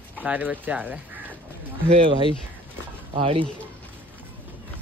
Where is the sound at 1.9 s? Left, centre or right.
Centre.